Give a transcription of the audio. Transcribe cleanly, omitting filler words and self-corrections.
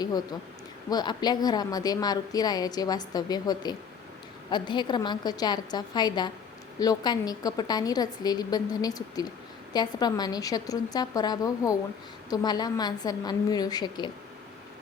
होतो व आपल्या घरामध्ये मारुतीरायाचे वास्तव्य होते. अध्याय क्रमांक 4चा फायदा, लोकांनी कपटाने रचलेली बंधने सुटतील. त्याचप्रमाणे शत्रूंचा पराभव होऊन तुम्हाला मानसन्मान मिळू शकेल.